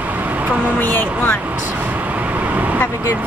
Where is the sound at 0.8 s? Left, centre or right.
Left.